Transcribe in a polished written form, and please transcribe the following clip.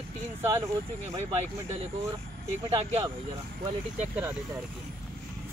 3 साल हो चुके हैं भाई बाइक में डले को। और एक मिनट आगे आ भाई, जरा क्वालिटी चेक करा दे टायर की।